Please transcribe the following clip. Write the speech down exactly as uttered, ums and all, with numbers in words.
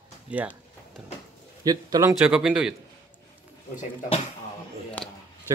Iya. Yud, tolong jaga pintu, Yud. Oh, saya minta maaf. Ya.